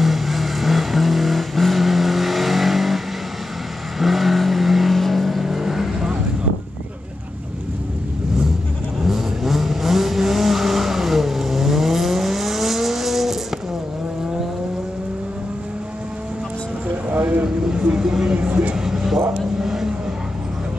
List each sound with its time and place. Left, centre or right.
0.0 s vehicle: centre
4.0 s vehicle: centre
5.4 s vehicle: centre
9.0 s vehicle: centre
17.1 s vehicle: right
17.9 s a sound: centre
18.3 s a sound: right
18.8 s a sound: centre
19.3 s vehicle: centre